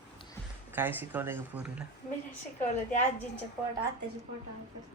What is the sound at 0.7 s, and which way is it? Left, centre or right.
Speech, centre.